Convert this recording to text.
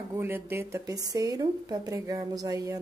Agulha de tapeceiro, para pregarmos aí a